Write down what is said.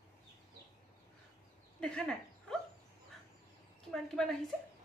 দেখা নাই, হা? কিমান কিমান আহিছে।